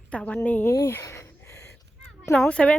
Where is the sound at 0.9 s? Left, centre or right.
Left.